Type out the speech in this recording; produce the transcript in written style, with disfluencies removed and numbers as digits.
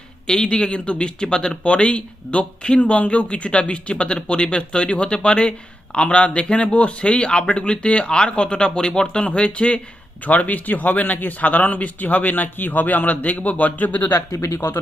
এই দিকে কিন্তু বৃষ্টিপাতের পরেই দক্ষিণবঙ্গেও কিছুটা বৃষ্টিপাতের পরিবেশ তৈরি হতে পারে। আমরা দেখে নেব সেই আপডেটগুলিতে আর কতটা পরিবর্তন হয়েছে। ঝড় বৃষ্টি হবে নাকি সাধারণ বৃষ্টি হবে না কি হবে আমরা দেখব। বজ্রবিদ্যুৎ অ্যাক্টিভিটি কত।